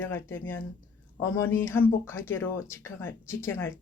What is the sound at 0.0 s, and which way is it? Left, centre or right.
Speech, centre.